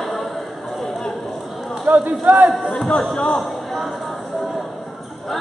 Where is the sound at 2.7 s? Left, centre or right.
Centre.